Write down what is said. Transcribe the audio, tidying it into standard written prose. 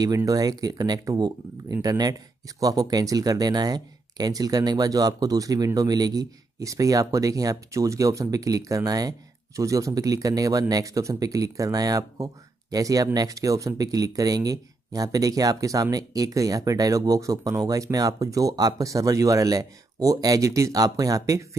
ये विंडो है connect to internet, इसको आपको कैंसिल कर देना है। कैंसिल करने के बाद जो आपको दूसरी विंडो मिलेगी इस पर ही आपको देखिए यहाँ पे चूज के ऑप्शन पे क्लिक करना है। चूज के ऑप्शन पे क्लिक करने के बाद नेक्स्ट के ऑप्शन पे क्लिक करना है आपको। जैसे ही आप नेक्स्ट के ऑप्शन पे क्लिक करेंगे, यहाँ पे देखिए आपके सामने एक यहाँ पे dialogue box open होगा। इसमें आपको जो आपका सर्वर URL है वो as it is आपको यहाँ पे।